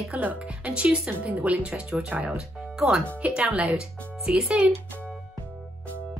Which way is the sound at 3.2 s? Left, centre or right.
Right.